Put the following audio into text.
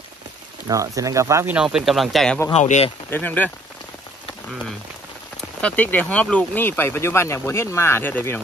เนาะ ฉะนั้นก็ฝากพี่น้องเป็นกำลังใจให้พวกเฮาเด้ เด้อพี่น้องเด้อ สาวติ๊กได้หอบลูกหนีไป ปัจจุบันยังบ่เห็นมาเทื่อเด้อพี่น้อง